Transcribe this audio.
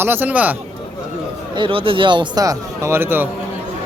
ভালো আছেন বা? এই রোদে যে অবস্থা সবারই তো।